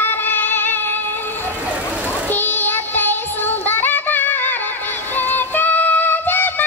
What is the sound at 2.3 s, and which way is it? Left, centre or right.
Child singing, left.